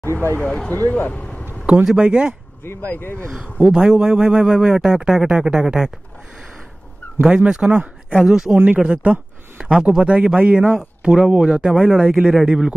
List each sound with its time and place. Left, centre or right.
0.0 s speech: left
0.7 s speech: left
1.9 s speech: centre
2.6 s speech: left
3.6 s speech: centre
7.2 s speech: centre
8.2 s speech: centre
8.7 s speech: right
11.0 s speech: centre